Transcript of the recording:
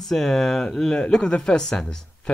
Look at the first sentence.